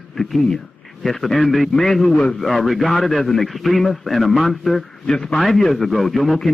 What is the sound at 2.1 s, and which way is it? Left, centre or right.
Speech, left.